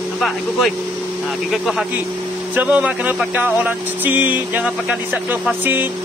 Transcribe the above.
Nampak ikut koi. Ha, kita kau haki. Semua mah kena pakai orang cuci, jangan pakai lisap ke vaksin.